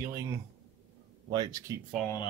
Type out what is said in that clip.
Ceiling lights keep falling